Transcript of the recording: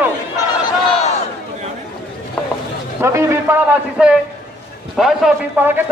सभी बीरपाड़ा वासी से वॉइस ऑफ बीरपाड़ा के।